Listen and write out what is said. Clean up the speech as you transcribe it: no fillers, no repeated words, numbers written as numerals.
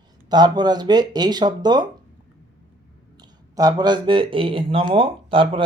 তারপর আসবে এই শব্দ, তারপর আসবে এই নম, তারপর।